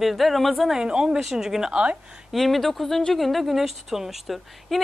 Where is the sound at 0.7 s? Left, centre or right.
Centre.